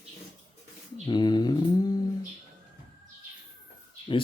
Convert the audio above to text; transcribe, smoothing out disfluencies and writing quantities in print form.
Hmm.